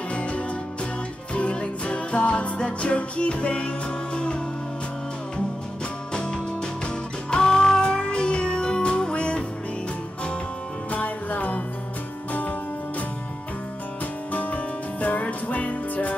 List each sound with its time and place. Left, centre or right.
0.1 s music: left
6.1 s music: left
10.9 s music: left
14.3 s music: left